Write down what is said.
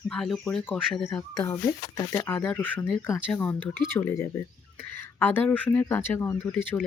ভালো করে কষাতে থাকতে হবে, তাতে আদা রসুনের কাঁচা গন্ধটি চলে যাবে। আদা রসুনের কাঁচা গন্ধটি চলে।